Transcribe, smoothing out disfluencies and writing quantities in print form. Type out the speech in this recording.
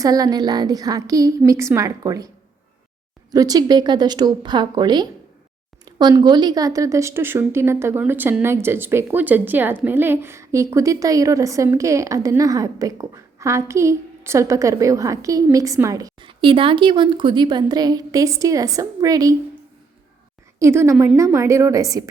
ಮಸಾಲನೆಲ್ಲ ಅದಕ್ಕೆ ಹಾಕಿ ಮಿಕ್ಸ್ ಮಾಡ್ಕೊಳ್ಳಿ. ರುಚಿಗೆ ಬೇಕಾದಷ್ಟು ಉಪ್ಪು ಹಾಕ್ಕೊಳ್ಳಿ. ಒಂದು ಗೋಲಿ ಗಾತ್ರದಷ್ಟು ಶುಂಠಿನ ತಗೊಂಡು ಚೆನ್ನಾಗಿ ಜಜ್ಜಬೇಕು. ಜಜ್ಜಿ ಆದಮೇಲೆ ಈ ಕುದೀತಾ ಇರೋ ರಸಮ್ಗೆ ಅದನ್ನು ಹಾಕಬೇಕು. ಹಾಕಿ ಸ್ವಲ್ಪ ಕರಿಬೇವು ಹಾಕಿ ಮಿಕ್ಸ್ ಮಾಡಿ. ಇದಾಗಿ ಒಂದು ಕುದಿ ಬಂದರೆ ಟೇಸ್ಟಿ ರಸಮ್ ರೆಡಿ. ಇದು ನಮ್ಮಣ್ಣ ಮಾಡಿರೋ ರೆಸಿಪಿ.